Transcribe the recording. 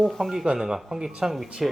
환기 가능한 환기창 위치해.